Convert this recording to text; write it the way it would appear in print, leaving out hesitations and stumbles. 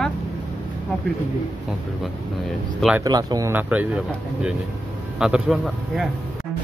Mobil dulu. Mobil, Pak. Oh, iya. Setelah itu langsung nabrak itu ya, Pak. Iya, ini. Matur suwun, Pak. Ya.